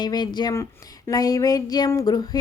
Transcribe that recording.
నైవేద్యం. నైవేద్యం.